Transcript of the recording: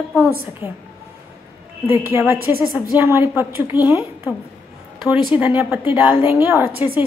पहुंच सके। देखिए अब अच्छे से सब्जियां हमारी पक चुकी हैं, तो थोड़ी सी धनिया पत्ती डाल देंगे और अच्छे से।